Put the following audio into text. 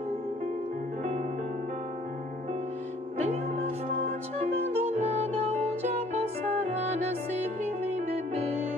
Tem uma fonte abandonada onde a passarada sempre vem beber.